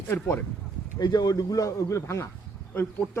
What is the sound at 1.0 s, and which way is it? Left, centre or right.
A man's voice, left.